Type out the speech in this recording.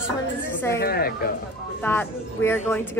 Just wanted to say that we are going to go.